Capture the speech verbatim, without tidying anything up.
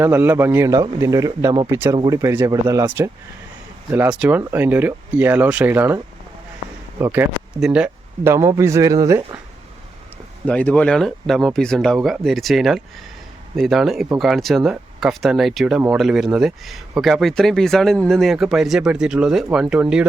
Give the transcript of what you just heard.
നല്ല ഭംഗിയുണ്ടാവും. ഇതിന്റെ ഒരു ഡെമോ പിക്ചറും കൂടി പരിചയപ്പെടുത്താം. Last last one അതിന്റെ ഒരു യെല്ലോ ഷെയ്ഡാണ്. ഓക്കെ, ഇതിന്റെ ഡെമോ പീസ് വരുന്നത് ദാ ഇതുപോലെയാണ് ഡെമോ പീസ് ഉണ്ടാവുക ധരിച്ചു കഴിഞ്ഞാൽ. ഇതാണ് ഇപ്പം കാണിച്ചു തന്ന കഫ്താൻ നൈറ്റിയുടെ മോഡൽ വരുന്നത്. ഓക്കെ, അപ്പോൾ ഇത്രയും പീസാണ് ഇന്ന് നിങ്ങൾക്ക് പരിചയപ്പെടുത്തിയിട്ടുള്ളത്. വൺ ട്വൻറ്റിയുടെ.